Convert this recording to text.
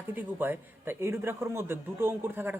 প্রাকৃতিক উপায়। তাই এই রুদ্রাক্ষর মধ্যে দুটো অঙ্কুর থাকাটা।